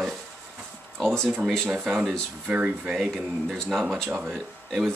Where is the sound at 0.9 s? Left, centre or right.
Centre.